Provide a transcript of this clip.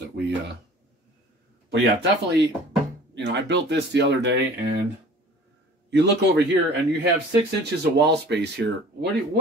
That we, but yeah, definitely, you know, I built this the other day, and you look over here and you have 6 inches of wall space here. What